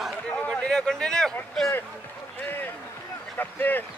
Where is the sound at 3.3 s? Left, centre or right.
Left.